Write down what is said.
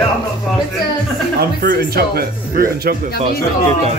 I'm not fasting. I'm fruit and chocolate. Fruit and chocolate fast. Good.